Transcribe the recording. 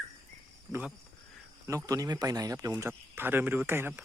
ดูครับ นกตัวนี้ไม่ไปไหนครับ เดี๋ยวผมจะพาเดินไปดูใกล้ๆนะครับ